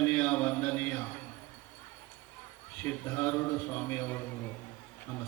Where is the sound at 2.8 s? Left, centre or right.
Left.